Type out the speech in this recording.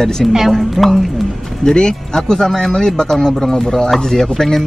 Di sini pokoknya. Jadi aku sama Emily bakal ngobrol-ngobrol aja sih. Aku pengen